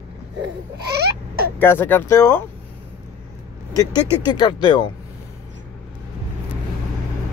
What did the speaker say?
कैसे करते हो? के करते हो?